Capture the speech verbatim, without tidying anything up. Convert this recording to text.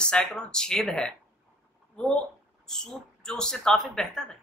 सैकड़ों छेद है, वो सूप जो उससे काफ़ी बेहतर है।